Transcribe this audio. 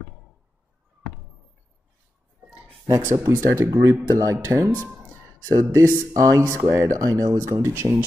Next up, we start to group the like terms. So this I squared, I know, is going to change.